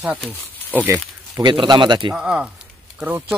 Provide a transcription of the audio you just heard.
Satu. Oke, bukit pertama tadi. Kerucut.